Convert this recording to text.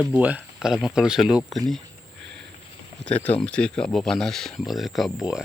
Buah kalau makan selup ke ni. Utai tu mesti ka bepanas baru ka buah.